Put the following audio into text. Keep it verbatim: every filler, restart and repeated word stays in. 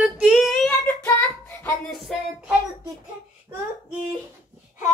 태극기 아르카 하늘색 태극기 태극기.